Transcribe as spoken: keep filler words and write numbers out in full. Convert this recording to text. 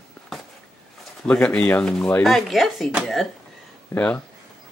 Look at me, young lady. I guess he did. Yeah.